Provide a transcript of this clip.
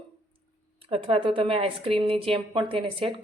અથવા તો તમે આઈસ્ક્રીમની જેમ પણ તેને સેટ.